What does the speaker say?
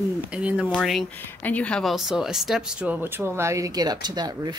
And in the morning, and you have also a step stool which will allow you to get up to that roof.